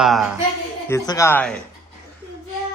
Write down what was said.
ह्याच काय?